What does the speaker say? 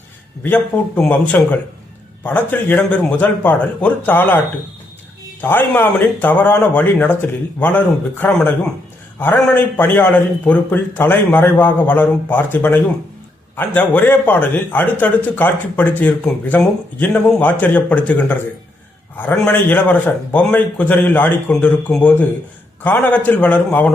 வியப்பூட்டும் அம்சங்கள். படத்தில் இடம்பெறும் முதல் பாடல் ஒரு தாலாட்டு. தாய்மாமனின் தவறான வழி நடத்தலில் வளரும் விக்ரமனையும் அரண்மனை பணியாளரின் பொறுப்பில் தலைமறைவாக வளரும் பார்த்திபனையும் அந்த ஒரே பாடலில் அடுத்தடுத்து காட்சிப்படுத்தியிருக்கும் விதமும் இன்னமும் ஆச்சரியப்படுத்துகின்றது. அரண்மனை இளவரசன் பொம்மை குதிரையில் ஆடிக்கொண்டிருக்கும் போது கானகத்தில் வளரும் அவன்.